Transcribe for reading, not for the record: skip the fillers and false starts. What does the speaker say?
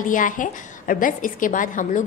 दिया है। और बस इसके बाद हम लोग।